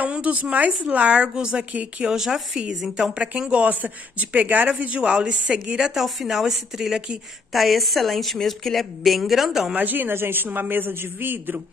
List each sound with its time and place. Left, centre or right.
0.0 s a woman's voice: right
1.7 s speech: right
2.0 s a woman's voice: centre
5.9 s a woman's voice: centre
9.8 s a man's voice: right